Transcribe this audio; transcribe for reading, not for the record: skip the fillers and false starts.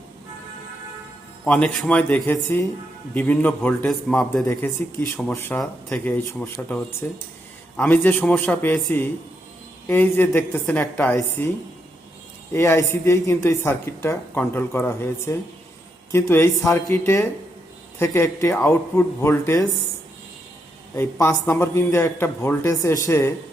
অনেক সময় দেখেছি, বিভিন্ন ভোল্টেজ মাপ দিয়ে দেখেছি কি সমস্যা থেকে এই সমস্যাটা হচ্ছে। আমি যে সমস্যা পেয়েছি, এই যে দেখতেছেন একটা আইসি, এই আইসি দিয়েই কিন্তু এই সার্কিটটা কন্ট্রোল করা হয়েছে। কিন্তু এই সার্কিটে থেকে একটি আউটপুট ভোল্টেজ, এই 5 নম্বর পিন দিয়ে একটা ভোল্টেজ এসে।